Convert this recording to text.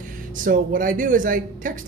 So what I do is I text.